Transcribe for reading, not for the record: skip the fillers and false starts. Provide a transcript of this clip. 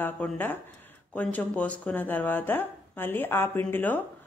కాకుండా కొంచెం పోసుకున్న తర్వాత మళ్ళీ ఆ పిండిలో.